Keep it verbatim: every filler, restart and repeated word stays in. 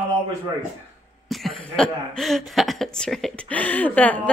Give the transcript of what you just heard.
Always right. I can tell you that. That's right. That.